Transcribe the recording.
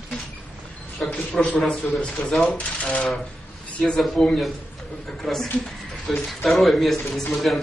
Как ты в прошлый раз, Федор, сказал, все запомнят как раз, то есть второе место, несмотря на